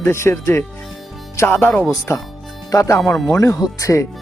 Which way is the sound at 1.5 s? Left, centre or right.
Left.